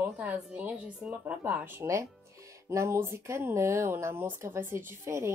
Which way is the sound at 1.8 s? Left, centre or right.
Right.